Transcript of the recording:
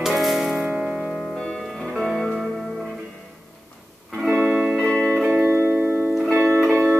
(no speech)